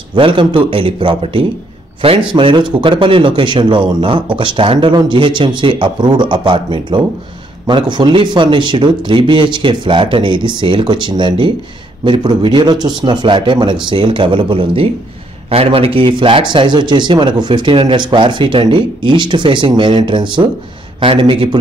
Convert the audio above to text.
Welcome to Eli Property. Friends, మన ఈరోజు కూకట్పల్లి లొకేషన్లో ఉన్న ఒక standalone GHMC approved అపార్ట్మెంట్లో మనకు fully furnished 3 BHK flat అనేది సేల్కి వచ్చిందండి. మీరు ఇప్పుడు వీడియోలో చూస్తున్న ఫ్లాటే మనకు సేల్కి అవైలబుల్ ఉంది. అండ్ మనకి ఫ్లాట్ సైజ్ వచ్చేసి మనకు 1500 స్క్వేర్ ఫీట్ అండి. East facing main entrance. And మీకు ఇప్పుడు